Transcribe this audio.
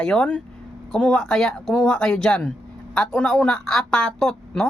Lion. Kumuha kayo dyan. At una-una, apatot, no?